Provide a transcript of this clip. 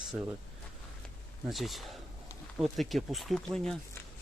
Сили. Значить, от таке поступлення.